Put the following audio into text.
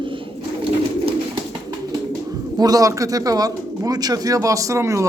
Burada arka tepe var. Bunu çatıya bastıramıyorlar.